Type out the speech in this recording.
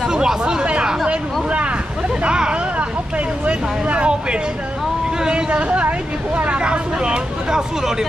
是瓦斯炉啦。乌白炉啦，啊，乌白炉的炉啦，乌白炉，白就好啊，你是火啦。这较四楼，这较四楼。